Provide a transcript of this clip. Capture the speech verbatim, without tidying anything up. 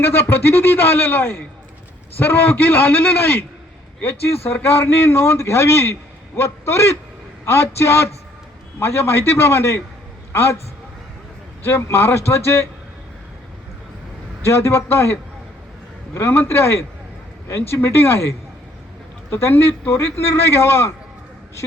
संघाचा प्रतिनिधी इथं आलेला आहे, सर्व वकील आलेले नाहीत, याची सरकारने नोंद घ्यावी व त्वरित आजची आज माझ्या माहितीप्रमाणे आज जे महाराष्ट्राचे जे अधिवक्ता आहेत, गृहमंत्री आहेत, यांची मीटिंग आहे, तर त्यांनी त्वरित निर्णय घ्यावा.